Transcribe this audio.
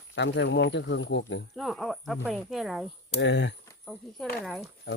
ตำใส่มะม่วงจะเครื่องโคกนี่ เนาะเอาไปแค่ไหน เออ เอาพริกแค่ไหน เอา